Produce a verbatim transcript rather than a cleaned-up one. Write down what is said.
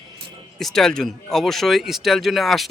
Style zone, অবশ্যই style জোনে আসলে।